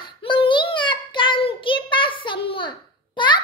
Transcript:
Mengingatkan kita semua.